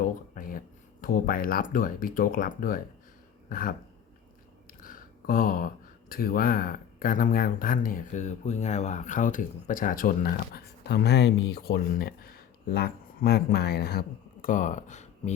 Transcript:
กอะไรเงี้ยโทรไปรับด้วยบิ๊กโจ๊กรับด้วย นะครับ ก็ถือว่าการทำงานของท่านเนี่ยคือพูดง่ายๆว่าเข้าถึงประชาชนนะครับทำให้มีคนเนี่ย รักมากมายนะครับ ก็มี